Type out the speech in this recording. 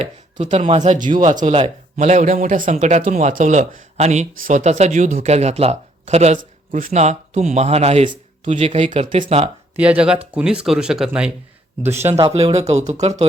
तू तर माझा जीव वाचवलाय, मला एवढ्या मोठ्या संकटातून वाचवलं आणि स्वतःचा जीव धोक्यात घातला. खरंच कृष्णा, तू महान आहेस. तू जे काही करतेस ना, ते या जगात कुणीच करू शकत नाही. दुष्यंत आपलं एवढं कौतुक करतोय.